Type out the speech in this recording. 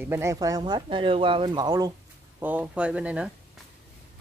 Bên đây phơi không hết, nó đưa qua bên mộ luôn, phơi bên đây nữa.